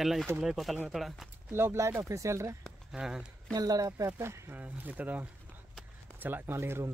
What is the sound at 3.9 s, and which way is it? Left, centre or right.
Speech, right.